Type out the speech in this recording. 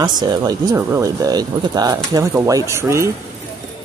Massive. Like, these are really big. Look at that. If you have like a white tree.